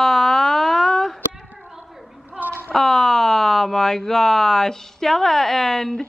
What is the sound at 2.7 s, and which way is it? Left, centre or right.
A woman's voice, centre.